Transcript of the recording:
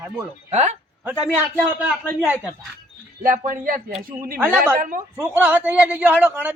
બોલો. હા. હવે તમે આટલે હો તો આટલે નહીં આય કરતા. લે પણ યાર, ભેંસું હુની અલા મિલાય તારમાં? છોકરો હવે તૈયાર થઈ ગયો, હેડો. ઘણા.